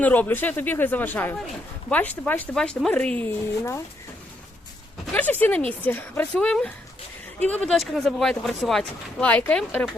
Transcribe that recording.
Не роблю, що я то бігаю і заважаю. Бачите, бачите, бачите, Марина. Коротше, всі на місці. Працюємо. І ви, будь ласка, не забувайте працювати. Лайкаємо, репостаємо.